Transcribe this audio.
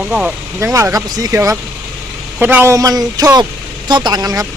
ก็ยังว่าแหละครับสีเขียวครับ คนเรามันชอบต่างกันครับ